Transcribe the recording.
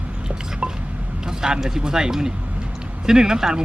น้ำตาลกับชิโบใส่มื้อนี่ ที่หนึ่งน้ำตาล